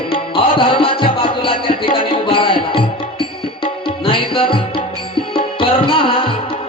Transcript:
अधर्माच्या बाजूला त्या ठिकाणी उभा राहिला. नाहीतर कर्ण हा.